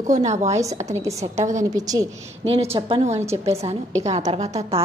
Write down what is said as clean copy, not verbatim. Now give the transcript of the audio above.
నా వాయిస్ అతనికి సెట్ అవ్వదనిపించి నేను చెప్పను అని చెప్పేశాను. ఇక ఆ తర్వాత.